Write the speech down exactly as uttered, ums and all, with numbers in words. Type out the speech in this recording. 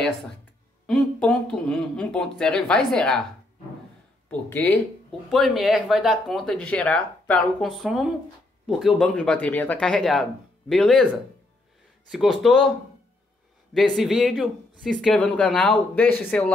Essa um ponto um, um ponto zero, ele vai zerar, porque o P M R vai dar conta de gerar para o consumo, porque o banco de bateria está carregado. Beleza? Se gostou desse vídeo, se inscreva no canal, deixe seu like.